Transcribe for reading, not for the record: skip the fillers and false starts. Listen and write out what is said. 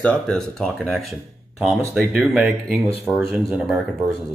Up is a Talking Action Thomas. They do make English versions and American versions of